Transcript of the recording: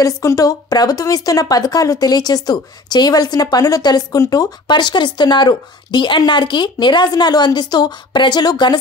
తెలుసుకుంటూ ప్రభుత్వం ఇస్తున్న పథకాలు తెలియచేస్తూ చేయవలసిన పనులు తెలుసుకుంటూ పరిష్కరిస్తున్నారు. డిఎన్ఆర్కి నిరాజనాలు అందిస్తూ ప్రజలు ఘన.